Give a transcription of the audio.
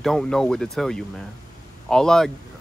Don't know what to tell you, man. All I